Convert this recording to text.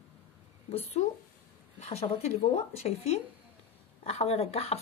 بصوا الحشرات اللي جوه، شايفين؟ أحاول ارجعها.